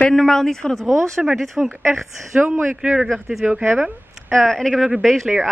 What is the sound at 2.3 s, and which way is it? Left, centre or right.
Speech, right.